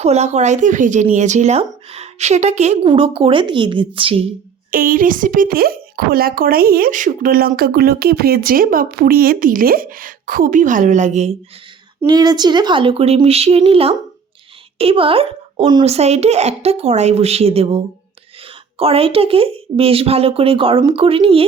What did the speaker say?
খোলা কড়াইতে ভেজে নিয়েছিলাম, সেটাকে গুঁড়ো করে দিয়ে দিচ্ছি। এই রেসিপিতে খোলা কড়াইয়ে শুকনো লঙ্কাগুলোকে ভেজে বা পুড়িয়ে দিলে খুবই ভালো লাগে। নেড়ে চেড়ে ভালো করে মিশিয়ে নিলাম। এবার অন্য সাইডে একটা কড়াই বসিয়ে দেব। কড়াইটাকে বেশ ভালো করে গরম করে নিয়ে।